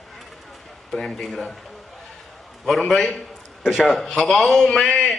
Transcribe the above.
प्रेम ढींगरा। वरुण भाई, इरशाद। हवाओं में।